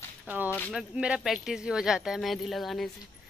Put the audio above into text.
और मेरा प्रैक्टिस भी हो जाता है मेहंदी लगाने से।